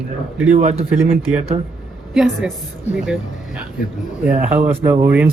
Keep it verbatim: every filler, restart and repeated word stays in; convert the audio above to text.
Did you watch the film in theater? Yes, yes, we did. Yeah, how was the audience?